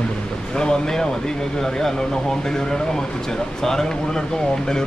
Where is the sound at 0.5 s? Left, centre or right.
Centre.